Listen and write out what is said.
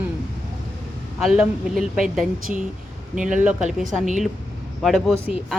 అల్లం వెల్లుల్లిపాయ దంచి నీళ్ళల్లో కలిపేసి ఆ నీళ్ళు వడబోసి.